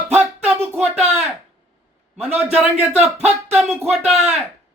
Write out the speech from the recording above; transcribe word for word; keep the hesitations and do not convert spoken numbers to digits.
फक्त मुखवटा आहे. मनोज जरांगेचा फक्त मुखवटा आहे.